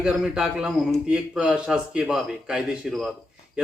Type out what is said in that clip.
मी टाकला म्हणून ती एक शासकीय बाब आहे, कायदेशीर बाब आहे.